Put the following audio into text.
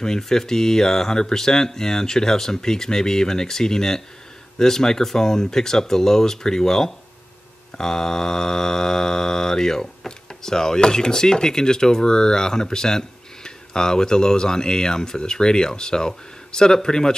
Between 50, 100%, and should have some peaks maybe even exceeding it. This microphone picks up the lows pretty well. Audio. So as you can see, peaking just over 100% with the lows on AM for this radio. So set up pretty much.